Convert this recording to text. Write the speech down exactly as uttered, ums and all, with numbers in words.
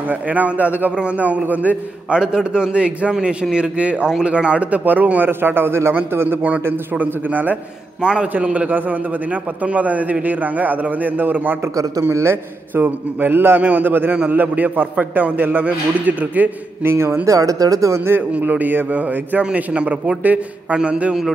ஏன்னா வந்து அதுக்கப்புறம் வந்து அவங்களுக்கு வந்து அடுத்தடுத்து வந்து எக்ஸாமினேஷன் இருக்குது. அவங்களுக்கான அடுத்த பருவம் வேறு ஸ்டார்ட் ஆகுது. லெவன்த்து வந்து போன டென்த்து ஸ்டூடெண்ட்ஸுக்குனால மாணவ செல்வங்களுக்காக வந்து பார்த்திங்கன்னா பத்தொன்பதாம் தேதி வெளியிடுறாங்க. அதில் வந்து எந்த ஒரு மாற்று கருத்தும் இல்லை. ஸோ எல்லாமே வந்து பார்த்திங்கன்னா நல்லபடியாக பர்ஃபெக்டாக வந்து எல்லாமே முடிஞ்சிட்ருக்கு. நீங்கள் வந்து அடுத்தடுத்து வந்து உங்களுடைய எக்ஸாமினேஷன் நம்பரை போட்டு அண்ட் வந்து உங்களுடைய.